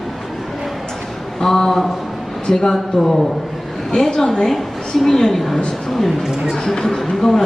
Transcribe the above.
제가 또 예전에 12년인가요? 13년인가요? 깊은 감동을.